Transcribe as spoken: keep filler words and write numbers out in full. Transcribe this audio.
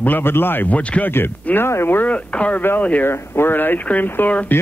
Loving life. What's cooking? No, and we're at Carvel here. We're an ice cream store.